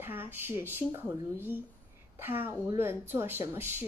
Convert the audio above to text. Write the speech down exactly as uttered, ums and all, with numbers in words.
他是心口如一，他无论做什么事。